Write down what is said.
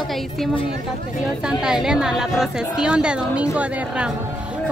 Que hicimos en el Caserío Santa Elena, la procesión de Domingo de Ramos.